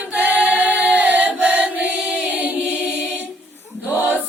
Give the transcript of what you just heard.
Тебе нині до.